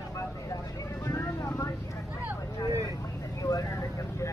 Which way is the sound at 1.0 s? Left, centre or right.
Left.